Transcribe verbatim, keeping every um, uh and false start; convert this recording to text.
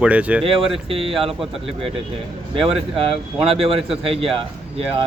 પડે છે? બે વર્ષથી આ લોકો તકલીફ વેઠે છે. બે વર્ષ, અ, પોણા બે વર્ષ તો થઈ ગયા જે આ.